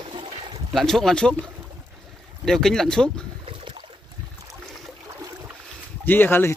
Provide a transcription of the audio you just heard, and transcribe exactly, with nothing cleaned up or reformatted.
Lặn xuống, lặn xuống. Đeo kính lặn xuống. Gì khá.